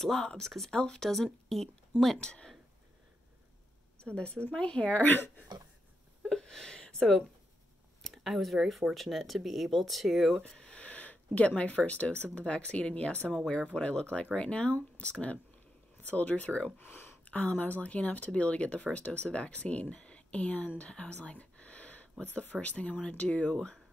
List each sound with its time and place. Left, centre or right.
0.0 s speech: centre
2.1 s speech: centre
4.0 s speech: left
6.2 s a sound: centre
8.0 s a sound: centre
8.9 s speech: centre
10.4 s speech: centre
16.8 s a sound: left
17.3 s speech: left